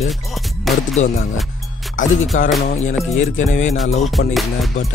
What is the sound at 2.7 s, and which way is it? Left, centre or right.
Music, left.